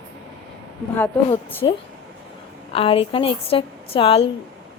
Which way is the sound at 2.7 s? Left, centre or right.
Left.